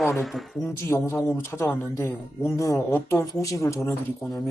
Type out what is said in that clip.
만에 또 공지 영상으로 찾아왔는데 오늘 어떤 소식을 전해드릴 거냐면.